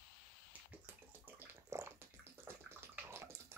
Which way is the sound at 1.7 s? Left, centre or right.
Right.